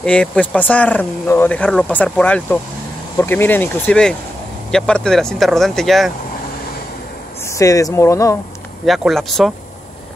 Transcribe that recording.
pues pasar, no dejarlo pasar por alto, porque miren, inclusive ya parte de la cinta rodante ya se desmoronó, ya colapsó.